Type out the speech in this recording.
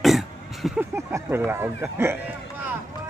Wala ka.